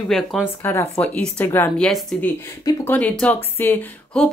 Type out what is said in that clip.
Everywhere come scatter for Instagram yesterday. People come dey talk say Hope.